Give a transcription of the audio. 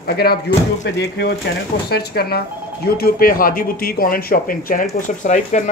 अगर आप यूट्यूब पे देख रहे हो, चैनल को सर्च करना, यूट्यूब पे Hadi boutique online shopping channel को सब्सक्राइब करना।